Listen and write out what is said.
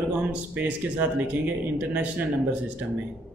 को हम स्पेस के साथ लिखेंगे international number system में।